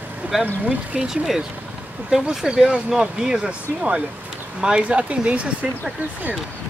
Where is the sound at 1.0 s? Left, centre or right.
Centre; by 5.7 s right.